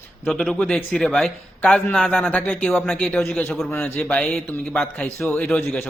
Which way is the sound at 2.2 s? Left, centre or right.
Left.